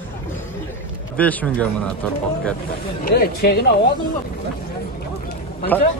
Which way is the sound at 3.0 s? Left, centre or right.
Left.